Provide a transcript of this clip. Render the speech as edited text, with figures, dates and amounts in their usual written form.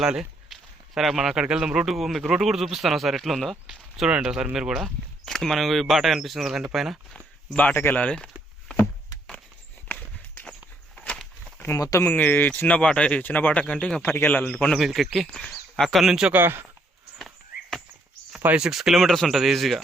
వెళ్ళాలి. సరే మనం అక్కడికి వెళ్దాం. రూటు మీకు రూట్ కూడా చూపిస్తాను ఒకసారి ఎట్లుందో చూడండి ఒకసారి మీరు కూడా. మనకు ఈ బాట కనిపిస్తుంది కదండి, పైన బాటకి వెళ్ళాలి. మొత్తం ఇంక ఈ చిన్న బాట కంటే ఇంకా పైకి వెళ్ళాలండి కొండ మీదకి ఎక్కి. అక్కడ నుంచి ఒక 5-6 కిలోమీటర్స్ ఉంటుంది ఈజీగా.